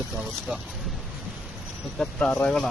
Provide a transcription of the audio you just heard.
അവസ്ഥ. ഇതൊക്കെ തറകളാണ്.